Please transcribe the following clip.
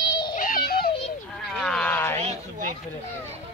Ah, he's too big for this one.